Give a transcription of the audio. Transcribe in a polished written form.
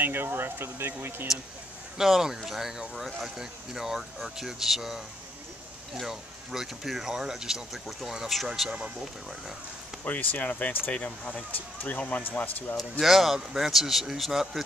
Hangover after the big weekend? No, I don't think there's a hangover. I think, you know, our kids, you know, really competed hard. I just don't think we're throwing enough strikes out of our bullpen right now. What are you seeing out of Vance Tatum? I think 3 home runs in the last 2 outings. Yeah, Vance he's not pitching.